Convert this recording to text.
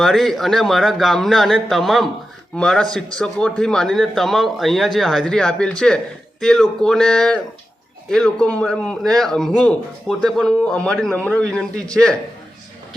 મારી અને મારા ગામના અને તમામ મારા શિક્ષકોથી માંડીને તમામ અહીંયા જે હાજરી આપેલ છે તે લોકોને, એ લોકોને હું પોતે પણ અમારી નમ્ર વિનંતી છે.